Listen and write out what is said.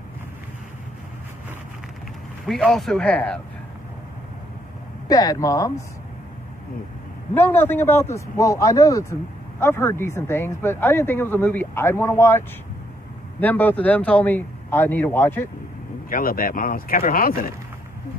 We also have Bad Moms. Know nothing about this. Well, I know I've heard decent things, but I didn't think it was a movie I'd want to watch. Then both of them told me I need to watch it. I love Bad Moms. Kathryn Hahn's in it.